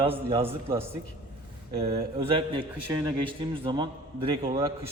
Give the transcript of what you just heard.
Yazlık lastik. Özellikle kış ayına geçtiğimiz zaman direkt olarak kış